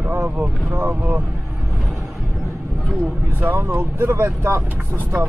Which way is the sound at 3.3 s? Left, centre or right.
Right.